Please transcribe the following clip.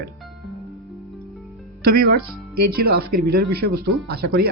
তো ভিউয়ার্স, এই ছিল আজকের ভিডিওর বিষয়বস্তু। আশা করি।